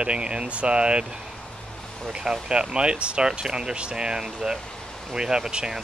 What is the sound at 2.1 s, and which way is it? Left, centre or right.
Speech, centre.